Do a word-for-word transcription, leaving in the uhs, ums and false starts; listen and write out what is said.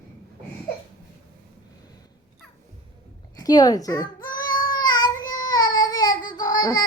কি হয়েছে?